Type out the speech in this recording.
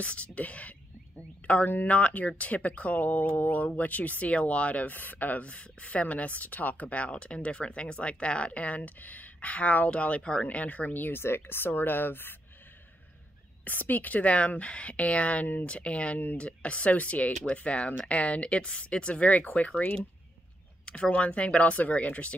Just are not your typical, what you see a lot of feminist talk about and different things like that, and how Dolly Parton and her music sort of speak to them and associate with them. And it's a very quick read for one thing, but also very interesting.